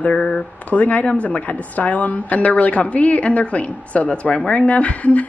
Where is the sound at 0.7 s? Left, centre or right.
Left.